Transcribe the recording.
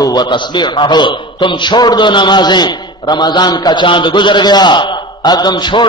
व तस्बीहहु। तुम छोड़ दो नमाजें, रमजान का चांद गुजर गया, अब तुम छोड़।